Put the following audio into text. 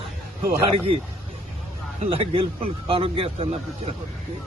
వాడికి నా గెలుపుని కానుకేస్తాను పిచ్చిన.